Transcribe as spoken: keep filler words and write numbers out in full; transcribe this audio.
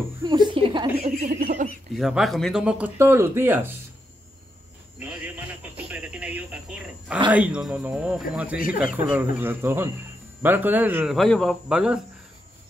Murciélago. Y se va comiendo mocos todos los días. No, es mala costumbre que tiene yo, cacorro. Ay, no, no, no, ¿cómo así, cacorro, ratón? ¿Va a con el fallo? ¿Va, va a hablar?